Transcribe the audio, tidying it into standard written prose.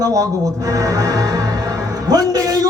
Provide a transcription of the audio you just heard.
ವಾಗುವುದು. ಗುಂಡಿಗೆಯು.